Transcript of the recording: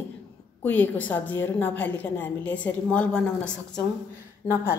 कुहिएको सब्जीहरू नफालिकन हामीले यसरी मल बनाउन सक्छौँ। नफाल।